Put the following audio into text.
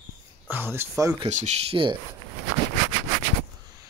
Oh, this focus is shit.